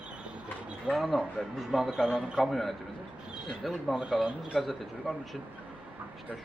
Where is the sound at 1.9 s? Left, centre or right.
Centre.